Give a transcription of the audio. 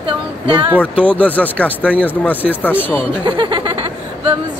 Então, não pôr todas as castanhas numa cesta só, né? Vamos.